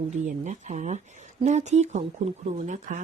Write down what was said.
เรียนนะคะ หน้าที่ของคุณครูนะคะ